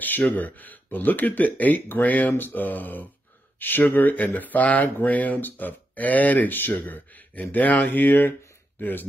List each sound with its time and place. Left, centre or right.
0.0 s speech: left